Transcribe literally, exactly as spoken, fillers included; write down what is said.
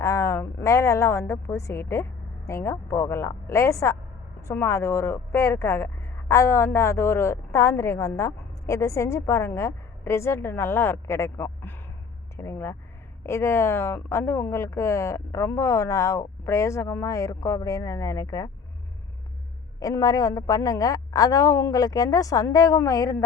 மேலெல்லாம் வந்து பூசிக்கிட்டு நீங்கள் போகலாம். லேசாக சும்மா அது ஒரு பேருக்காக, அது வந்து அது ஒரு தாந்திரிகம் தான். இதை செஞ்சு பாருங்கள், ரிசல்ட்டு நல்லா கிடைக்கும். சரிங்களா? இது வந்து உங்களுக்கு ரொம்ப நான் பிரயோஜனமாக இருக்கும் அப்படின்னு நான் நினைக்கிறேன். இந்த மாதிரி வந்து பண்ணுங்கள். அதான் உங்களுக்கு எந்த சந்தேகமும் இருந்தால்.